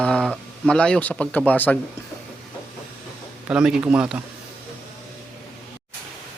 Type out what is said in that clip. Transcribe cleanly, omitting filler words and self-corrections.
Malayo sa pagkabasag. Palamigin ko muna to.